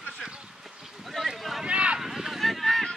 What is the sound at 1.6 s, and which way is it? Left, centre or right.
Boat, right.